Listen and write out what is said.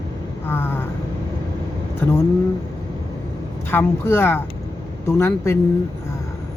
ถนน ทำเพื่อ ตรงนั้นเป็น